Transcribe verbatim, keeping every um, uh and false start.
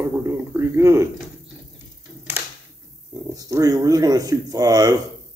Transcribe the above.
Like we're doing pretty good. That was three. We're just gonna shoot five.